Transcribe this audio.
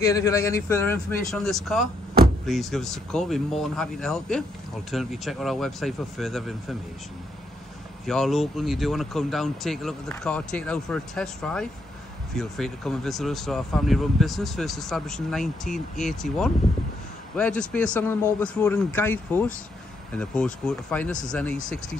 Again, if you'd like any further information on this car, please give us a call. We're more than happy to help you. Alternatively, check out our website for further information. If you are local and you do want to come down, take a look at the car, take it out for a test drive, feel free to come and visit us at our family-run business, first established in 1981. We're just based on the Morpeth Road and Guidepost, and the postcode to find us is NE60.